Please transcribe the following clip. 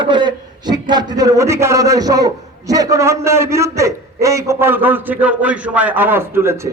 করে শিক্ষার্থীদের অধিকার আদায় সহ যে কোনো অন্যায়ের বিরুদ্ধে এই গোপালগঞ্জ থেকে ওই সময় আওয়াজ তুলেছে।